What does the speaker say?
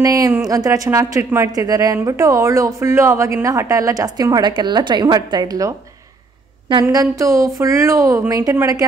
ಒಂಥರ ಚೆನ್ನಾಗಿ ಟ್ರೀಟ್ ಮಾಡ್ತಿದ್ದಾರೆ ಅಂದ್ಬಿಟ್ಟು ಅವಳು ಫುಲ್ಲು ಆವಾಗಿನ ಹಠ ಎಲ್ಲ ಜಾಸ್ತಿ ಮಾಡೋಕ್ಕೆಲ್ಲ ಟ್ರೈ ಮಾಡ್ತಾಯಿದ್ಲು. ನನಗಂತೂ ಫುಲ್ಲು ಮೇಂಟೈನ್ ಮಾಡೋಕ್ಕೆ.